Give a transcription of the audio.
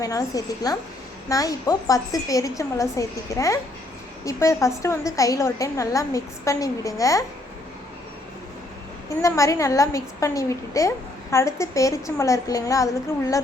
வேணாலும் சேர்த்திக்கலாம். நான் இப்போது 10 பேரிச்சம்பழம் சேர்த்திக்கிறேன். இப்போ ஃபஸ்ட்டு வந்து கையில் ஒரு டைம் நல்லா மிக்ஸ் பண்ணி விடுங்க. இந்த மாதிரி நல்லா மிக்ஸ் பண்ணி விட்டுட்டு அடுத்து பேரிச்சம்பழம் இருக்கு இல்லைங்களா, அதுக்கு உள்ள.